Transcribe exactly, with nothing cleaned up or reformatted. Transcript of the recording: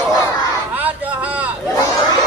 జోహార్ జోహార్.